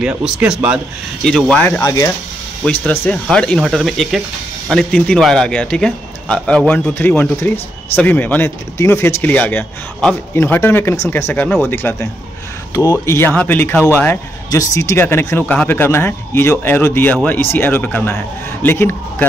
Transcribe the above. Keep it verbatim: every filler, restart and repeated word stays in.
लिया। उसके बाद ये जो वायर आ गया वो इस तरह से हर इन्वर्टर में एक एक यानी तीन तीन वायर आ गया, ठीक है, one two three one two three सभी में, माने तीनों फेज के लिए आ गया। अब इन्वर्टर में कनेक्शन कैसे करना है वो दिखलाते हैं। तो यहाँ पे लिखा हुआ है जो सीटी का कनेक्शन वो कहाँ पे करना है, ये जो एरो दिया हुआ है इसी एरो पे करना है। लेकिन कर